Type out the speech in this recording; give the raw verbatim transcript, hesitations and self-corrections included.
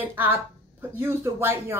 I used the white yarn.